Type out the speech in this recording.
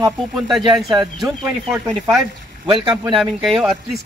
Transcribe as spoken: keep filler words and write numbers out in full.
Mga pupunta dyan sa June twenty-four twenty-five, welcome po namin kayo. At least